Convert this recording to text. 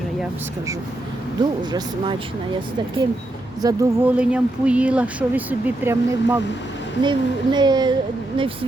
Я вам скажу. Дуже смачно. Я з таким задоволенням поїла, що ви собі прям не.